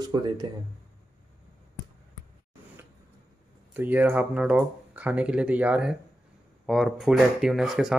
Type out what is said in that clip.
उसको देते हैं। तो ये रहा अपना डॉग, खाने के लिए तैयार है और फुल एक्टिवनेस के साथ।